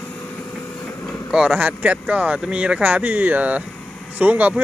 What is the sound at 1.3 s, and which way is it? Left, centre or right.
Speech, centre.